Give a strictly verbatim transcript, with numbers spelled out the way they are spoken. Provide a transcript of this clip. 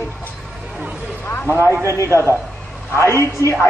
मग ऐका नीट आता. आईची.